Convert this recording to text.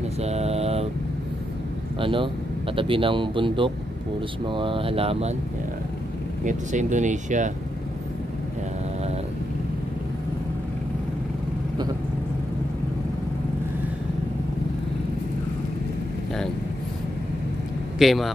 Nasa ano, katabi ng bundok, puros mga halaman. Yan. Ito sa Indonesia. Yan. Yan. Okay mga